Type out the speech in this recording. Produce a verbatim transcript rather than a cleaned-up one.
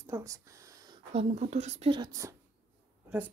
Осталось. Ладно, буду разбираться.